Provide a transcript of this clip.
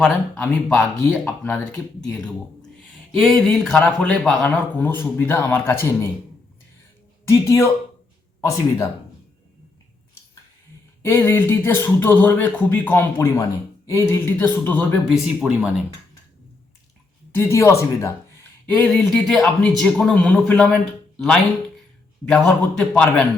পারেন, আমি বাগিয়ে আপনাদেরকে দিয়ে দেবো। এই রিল খারাপ হলে বাগানোর কোনো সুবিধা আমার কাছে নেই। তৃতীয় অসুবিধা, এই রিলটিতে সুতো ধরবে খুবই কম পরিমাণে, এই রিলটিতে সুতো ধরবে বেশি পরিমাণে। তৃতীয় অসুবিধা, এই রিলটিতে আপনি যে কোনো মনোফিলামেন্ট লাইন ব্যবহার করতে পারবেন না।